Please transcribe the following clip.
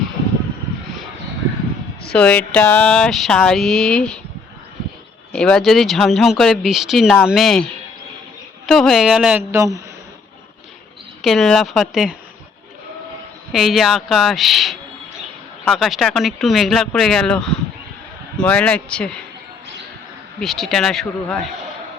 Sweater, sari. এবার যদি ঝমঝম করে বৃষ্টি নামে তো হয়ে গেল একদম কেল্লা ফতে। এই যে আকাশ, আকাশটা এখন একটু মেঘলা করে গেল, ভয় লাগছে বৃষ্টিটা না শুরু হয়।